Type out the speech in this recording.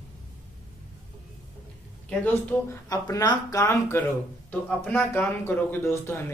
क्या दोस्तों, अपना काम करो। तो अपना काम करो कि दोस्तों हमें।